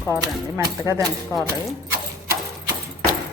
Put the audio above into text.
కోవాలండి, మెత్తగా దంచుకోవాలి.